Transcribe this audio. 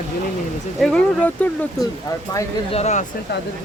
একজনই নিয়ে নিয়েছে। এগুলো নতুন নতুন। আর পাইকার যারা আছেন তাদের।